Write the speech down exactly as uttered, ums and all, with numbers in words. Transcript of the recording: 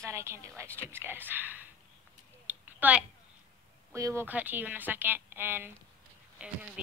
That I can do live streams, guys. But we will cut to you in a second, and there's gonna be.